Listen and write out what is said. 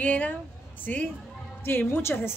Quieran, ¿sí? Tiene muchas.